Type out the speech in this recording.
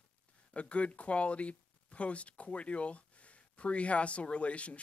A good quality post-coital pre-hassle relationship.